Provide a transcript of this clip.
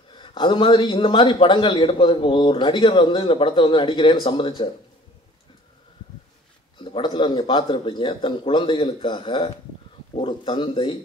அது மாதிரி இந்த மாதிரி படங்கள் எடுப்பதற்கு ஒரு நடிகர் வந்து இந்த படத்தை வந்து நடிக்கிறேன்னு சம்மதிச்சார். அந்த படத்தில் நீங்கள் பார்த்துருப்பீங்க, தன் குழந்தைகளுக்காக ஒரு தந்தை.